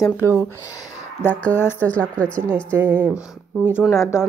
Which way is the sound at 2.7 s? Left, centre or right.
Right.